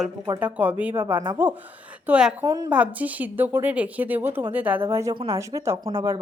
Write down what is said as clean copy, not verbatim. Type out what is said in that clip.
অল্প কটা কবেই বা বানাবো। তো এখন ভাবছি সিদ্ধ করে রেখে দেবো, তোমাদের দাদাভাই যখন আসবে তখন আবার।